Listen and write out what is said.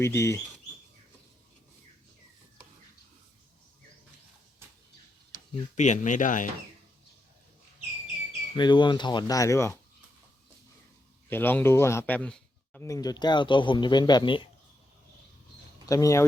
มันเปลี่ยนไม่ได้ ไม่รู้ว่ามันถอดได้หรือเปล่า เดี๋ยวลองดูก่อนครับแป๊บ 1.9 ตัวผมจะเป็นแบบนี้ จะมี